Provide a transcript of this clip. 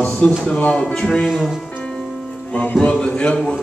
Sister-in-law Trina, my brother Edward.